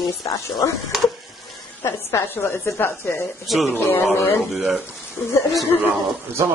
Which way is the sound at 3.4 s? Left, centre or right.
Centre.